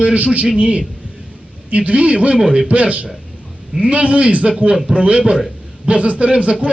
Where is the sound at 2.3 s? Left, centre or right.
Right.